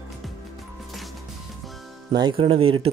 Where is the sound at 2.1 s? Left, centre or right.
Centre.